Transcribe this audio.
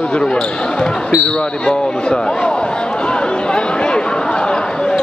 Throws it away. Caesar Rodney ball on the side.